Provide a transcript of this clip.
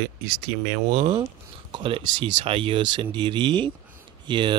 Istimewa koleksi saya sendiri. Ya.